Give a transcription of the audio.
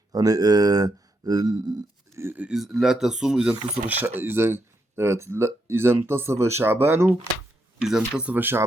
Hani la tasumu izen tasafa, evet, izen tasafa şa'banu.